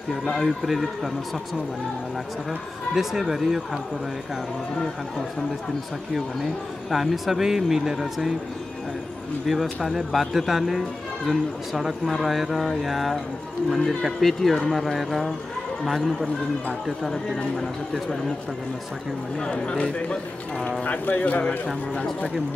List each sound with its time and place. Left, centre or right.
0.1 s speech: centre
2.9 s speech: centre
6.1 s speech: centre
9.5 s speech: centre
19.4 s speech: centre
21.0 s speech: left